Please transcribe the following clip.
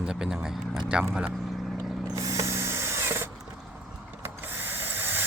จะเป็นยังไงจำเขาละ